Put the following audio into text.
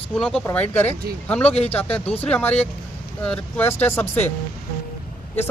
स्कूलों को प्रोवाइड करें। हम लोग यही चाहते हैं। दूसरी हमारी एक रिक्वेस्ट है सबसे, इस।